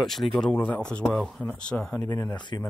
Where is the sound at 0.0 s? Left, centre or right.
Centre.